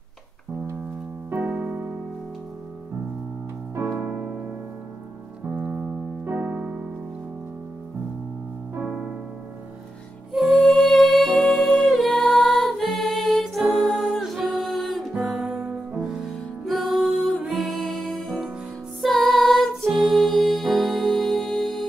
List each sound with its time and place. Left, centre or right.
1.3 s keyboard: right
4.0 s keyboard: right
5.5 s keyboard: centre
8.7 s piano: right
10.3 s music: centre